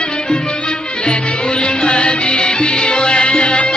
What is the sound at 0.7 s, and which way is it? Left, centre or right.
Music, left.